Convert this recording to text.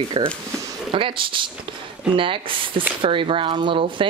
Okay, next, this furry brown little thing.